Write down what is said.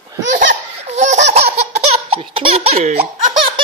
It's okay.